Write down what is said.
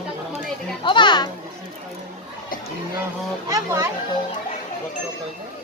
O ba.